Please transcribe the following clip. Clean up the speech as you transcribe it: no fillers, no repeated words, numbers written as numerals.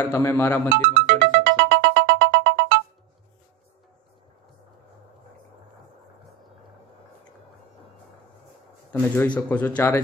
તમે મારા મંદિરમાં કરી શકશો. તમે જોઈ શકો છો ચારે.